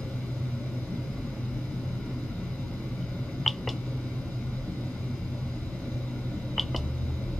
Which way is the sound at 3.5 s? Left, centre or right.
Centre.